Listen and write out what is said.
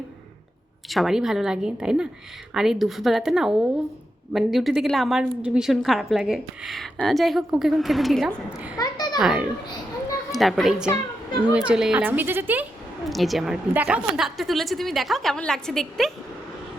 সবারই ভালো লাগে, তাই না? আর এই দুপুরবেলাতে না ও মানে ডিউটিতে গেলে আমার ভীষণ খারাপ লাগে। যাই হোক, ওকে এখন খেতে দিলাম। আর তারপরে এই যে রুমে চলে এলাম। এই যে আমার দেখাও তোমার দাঁতটা তুলেছে তুমি, দেখাও কেমন লাগছে দেখতে।